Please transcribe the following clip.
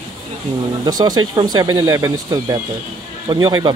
The sausage from 7-Eleven is still better. Huwag nyo kayo.